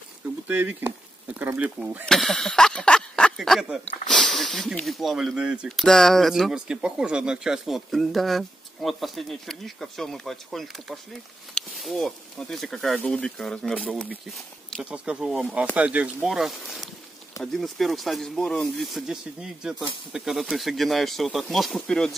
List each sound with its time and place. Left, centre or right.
0.5 s speech: right
2.0 s a sound: centre
3.3 s speech: centre
3.8 s speech: centre
5.7 s speech: centre
6.5 s speech: centre
14.9 s speech: centre
15.7 s speech: centre
16.3 s speech: centre